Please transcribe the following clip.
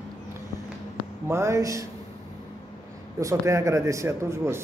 Mas eu só tenho a agradecer a todos vocês.